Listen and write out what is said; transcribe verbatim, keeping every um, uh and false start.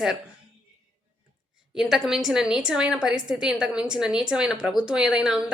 ఇంతకు మించిన నీచమైన పరిస్థితి, ఇంతకు మించిన నీచమైన ప్రభుత్వం ఏదైనా ఉందా?